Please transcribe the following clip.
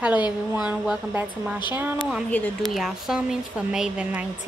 Hello everyone, welcome back to my channel. I'm here to do y'all summons for May the 19th.